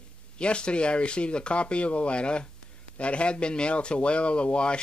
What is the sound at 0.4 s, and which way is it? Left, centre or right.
Speech, left.